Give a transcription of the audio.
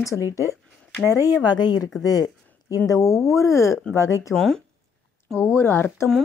சொல்லிட்டு நிறைய வகை இருக்குது. இந்த ஒவ்வொரு வகைக்கும் ஒவ்வொரு அர்த்தமும்.